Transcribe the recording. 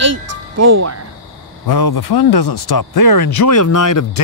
8-4. Well, the fun doesn't stop there. Enjoy a night of